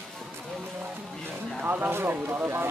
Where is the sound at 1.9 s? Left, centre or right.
Right.